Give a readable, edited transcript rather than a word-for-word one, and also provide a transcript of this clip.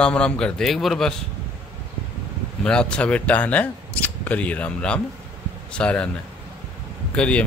राम राम कर दे एक बार बस। मेरा अच्छा बेटा है ना, करिए राम राम सारा ने करिए।